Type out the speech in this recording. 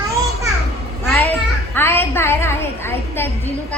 आहेत आहेत, बाहेर आहेत, ऐकतायत. जिनू काय.